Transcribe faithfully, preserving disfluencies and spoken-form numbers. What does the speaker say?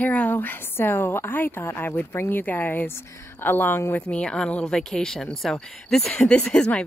Tarot. So I thought I would bring you guys along with me on a little vacation. So this this is my